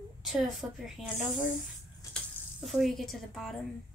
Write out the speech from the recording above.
To flip your hand over before you get to the bottom.